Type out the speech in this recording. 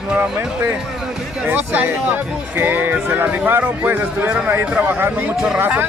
Nuevamente, que se la rifaron, pues estuvieron ahí trabajando mucho rato.